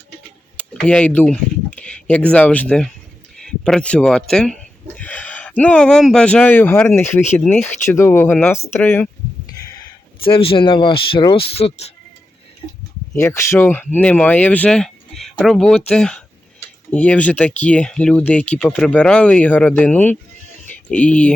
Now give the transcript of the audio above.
Я йду, як завжди, працювати. Ну, а вам бажаю гарних вихідних, чудового настрою. Це вже на ваш розсуд. Якщо немає вже роботи, є вже такі люди, які поприбирали і городину, і